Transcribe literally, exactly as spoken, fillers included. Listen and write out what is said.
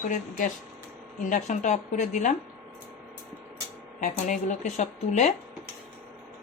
করে gas ইন্ডাকশনটা of করে দিলাম। এখন এগুলোকে সব তুলে।